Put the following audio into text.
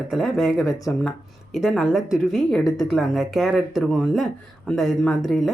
வேக வச்சோம்னா இதை நல்லா திருவி எடுத்துக்கலாங்க. கேரட் திருவோம்ல, அந்த இது மாதிரியில்.